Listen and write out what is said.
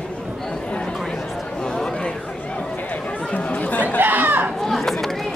Recording this. Oh, okay.